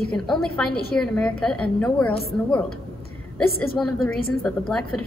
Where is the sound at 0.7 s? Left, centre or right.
Left.